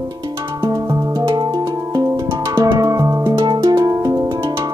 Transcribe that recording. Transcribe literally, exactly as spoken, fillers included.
(no speech)